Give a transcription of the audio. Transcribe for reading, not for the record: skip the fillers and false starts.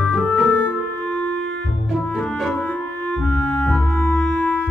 (no speech)